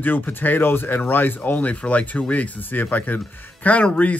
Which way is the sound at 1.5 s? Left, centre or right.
Left.